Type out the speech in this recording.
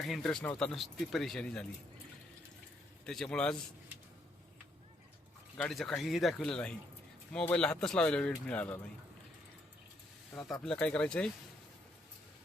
काही इंटरेस्ट नव्हता, नुसती परेशानी झाली. त्याच्यामुळं आज गाडीचं काहीही दाखवलं नाही, मोबाईलला हातच लावायला वेळ मिळाला नाही. तर आता आपल्याला काय करायचं आहे?